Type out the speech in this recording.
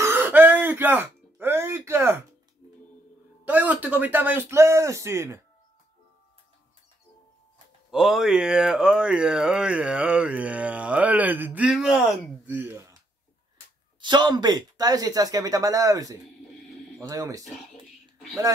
Eikä! Eikä! Tajuatteko, mitä mä just löysin? Oh yeah, oh yeah, oh yeah, oh yeah. Löysin timanttia. Zombi! Tajusit äsken, mitä mä löysin? On se jumissa. Mä.